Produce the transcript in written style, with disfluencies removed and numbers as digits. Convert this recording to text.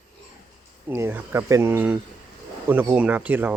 นี่นะครับก็เป็น อุณหภูมินะครับที่เรา